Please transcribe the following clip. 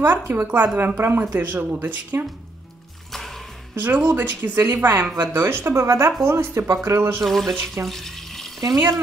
Варки выкладываем промытые желудочки. Желудочки заливаем водой, чтобы вода полностью покрыла желудочки. Примерно.